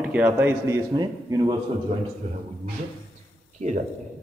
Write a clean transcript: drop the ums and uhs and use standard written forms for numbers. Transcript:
किया जाता है, इसलिए इसमें यूनिवर्सल जॉइंट्स जो है वो यूज किए जाते हैं।